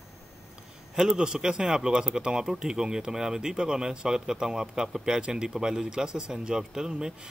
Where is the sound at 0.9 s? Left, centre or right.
Right.